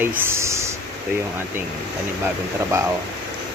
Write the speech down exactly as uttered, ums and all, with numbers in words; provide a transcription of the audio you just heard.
Guys, ito yung ating panibagong trabaho.